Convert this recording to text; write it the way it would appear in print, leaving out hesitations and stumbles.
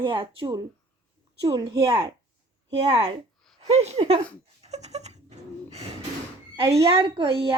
Hair, চুল, চুল, hair, hair. আর ইয়ার কই?